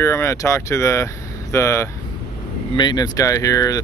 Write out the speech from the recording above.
Here I'm going to talk to the maintenance guy here.